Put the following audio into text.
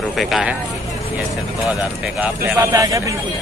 रुपये का है ये, सिर्फ 2000 रुपये का आप लेना। बैग है बिल्कुल।